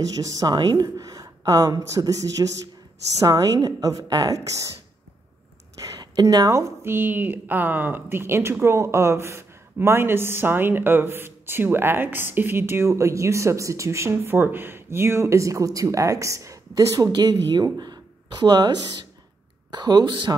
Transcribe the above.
Is just sine. So this is just sine of x. And now the integral of minus sine of 2x, if you do a u substitution for u is equal to x, this will give you plus cosine.